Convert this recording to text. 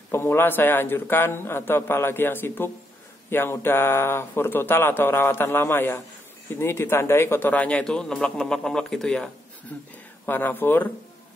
Pemula saya anjurkan, atau apalagi yang sibuk, yang udah fur total atau rawatan lama ya. Ini ditandai kotorannya itu nemlek-nemlek-nemlek gitu ya. Warna fur.